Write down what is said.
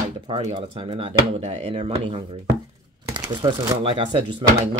Like to party all the time. They're not dealing with that, and they're money hungry. This person's don't, like I said, you smell like money.